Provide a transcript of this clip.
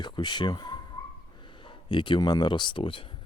Кущів, які в мене ростуть.